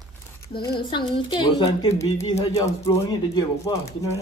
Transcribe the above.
Musang King. Musang King biji saja RM10 dia jual berapa? Macam mana?